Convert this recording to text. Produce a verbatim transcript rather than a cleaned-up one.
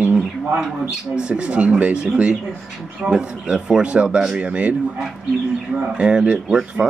Why would they sixteen basically, with a four cell battery I made, and it worked fine.